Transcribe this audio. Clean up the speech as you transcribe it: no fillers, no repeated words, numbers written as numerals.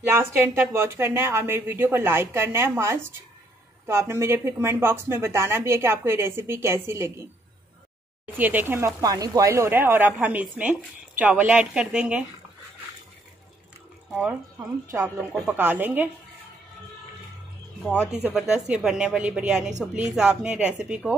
Last and तक watch करना है और मेरी वीडियो को लाइक करना है मस्ट। तो आपने मुझे फिर कमेंट बॉक्स में बताना भी है कि आपको ये रेसिपी कैसी लगी। ये देखें मैं पानी बॉयल हो रहा है और अब हम इसमें चावल ऐड कर देंगे और हम चावलों को पका लेंगे। बहुत ही ज़बरदस्त ये बनने वाली बिरयानी। सो प्लीज़ आपने रेसिपी को।